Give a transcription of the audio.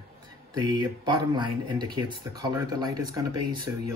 The bottom line indicates the colour the light is going to be, so you'll